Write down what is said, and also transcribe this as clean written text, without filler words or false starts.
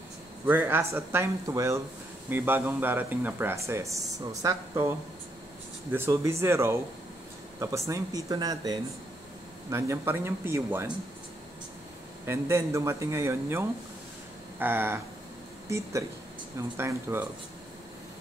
Whereas at time 12, may bagong darating na process. So, sakto, this will be 0. Tapos na yung P2 natin. Nandiyan pa rin yung P1. And then, dumating ngayon yung P3 ng time 12.